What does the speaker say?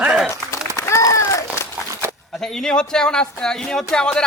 আচ্ছা, ইনি হচ্ছে এখন ইনি হচ্ছে আমাদের।